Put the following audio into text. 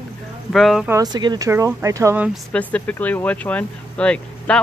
Bro, if I was to get a turtle, I tell them specifically which one. Like, that